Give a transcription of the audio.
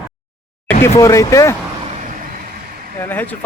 34 అయితే NH.